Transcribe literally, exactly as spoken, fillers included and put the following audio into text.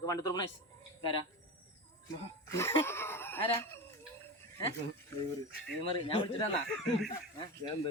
വണ്ടി തുറക്കണേ. ആരാ ആരാ? നെയ്മർ. ഞാൻ വിളിച്ചിട്ടാ. ഞാൻ.